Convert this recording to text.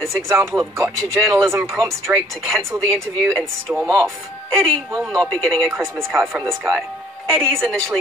This example of gotcha journalism prompts Drake to cancel the interview and storm off. Eddie will not be getting a Christmas card from this guy. Eddie's initially